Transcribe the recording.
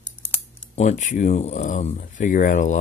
Once you figure out a lot.